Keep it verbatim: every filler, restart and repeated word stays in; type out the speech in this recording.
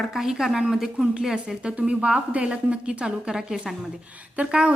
काही कारणांमध्ये खुंटली असेल तर तुम्ही वाफ द्यायला नक्की चालू करा केसांमध्ये. तर काय.